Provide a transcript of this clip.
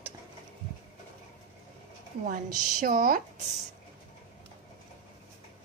One shorts.